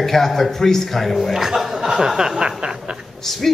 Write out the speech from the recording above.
Catholic priest kind of way.